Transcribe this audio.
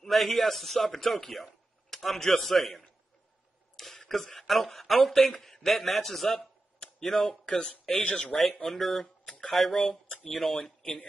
That he has to stop in Tokyo. I'm just saying. Because I don't think that matches up, you know, because Asia's right under Cairo, you know, in